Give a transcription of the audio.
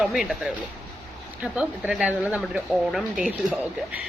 ചുമയുണ്ട്, അത്രേ ഉള്ളൂ. അപ്പം ഇത്ര ഉണ്ടായിരുന്നുള്ളൂ നമ്മുടെ ഒരു ഓണം ഡേ വ്ലോഗ്.